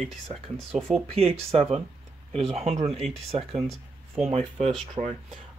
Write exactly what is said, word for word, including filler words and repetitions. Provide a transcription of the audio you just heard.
eighty seconds. So for P H seven, it is a hundred and eighty seconds for my first try.